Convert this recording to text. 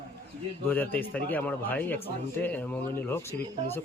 2023 তারিখে আমার ভাই অ্যাক্সিডেন্টে, মমিনুল হক, সিভিক পুলিশে।